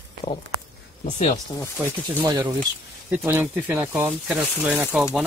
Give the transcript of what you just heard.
Na sziasztok, akkor egy kicsit magyarul is. Itt vagyunk Tifinek a keresztszüleinek a.